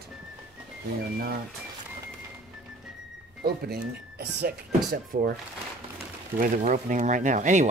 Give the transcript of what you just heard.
They are not opening except for the way that we're opening them right now. Anyway.